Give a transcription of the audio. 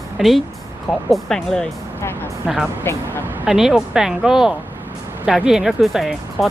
อันนี้ของอกแต่งเลย ใช่ครับ นะครับ แต่งครับ อันนี้อกแต่งก็จากที่เห็นก็คือใส่คอ